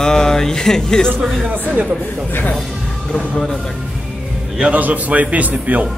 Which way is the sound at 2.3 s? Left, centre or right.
Left.